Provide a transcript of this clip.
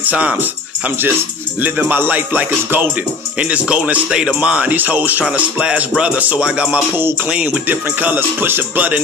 Times. I'm just living my life like it's golden. In this golden state of mind. These hoes trying to splash brother, so I got my pool clean with different colors. Push a button.